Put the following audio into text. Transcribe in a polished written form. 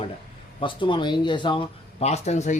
First మనం ఏం చేసాం? Past tense.